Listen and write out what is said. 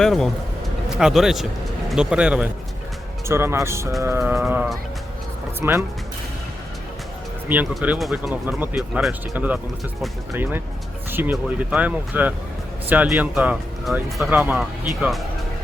Перерву. А, до речі, до перерви. Вчора наш спортсмен Змієнко Кирило виконав норматив нарешті кандидат у майстри спорту України. З чим його і вітаємо. Вже вся лента інстаграма Гіка.